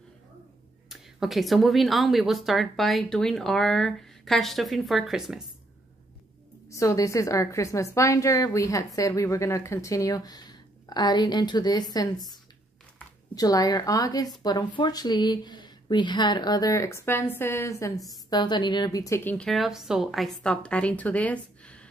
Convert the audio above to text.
Okay, so moving on, we will start by doing our cash stuffing for Christmas. So this is our Christmas binder. We had said we were going to continue adding into this since July or August, but unfortunately we had other expenses and stuff that needed to be taken care of, so I stopped adding to this.